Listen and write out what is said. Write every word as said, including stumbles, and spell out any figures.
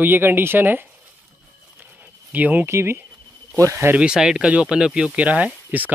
तो ये कंडीशन है गेहूं की भी और हर्बिसाइड का जो अपन ने उपयोग करा है इसका।